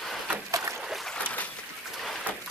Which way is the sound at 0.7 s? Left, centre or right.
Centre.